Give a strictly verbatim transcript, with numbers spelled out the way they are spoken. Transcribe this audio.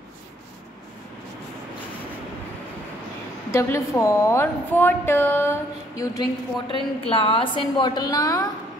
W for water. You drink water in glass and bottle na.